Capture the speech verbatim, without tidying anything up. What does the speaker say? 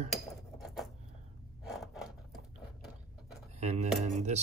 And then this